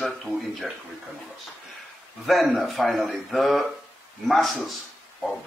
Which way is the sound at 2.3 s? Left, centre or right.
Centre.